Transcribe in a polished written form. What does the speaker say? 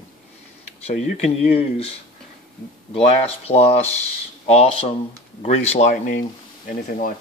So you can use Glass Plus, Awesome, Grease Lightning, anything like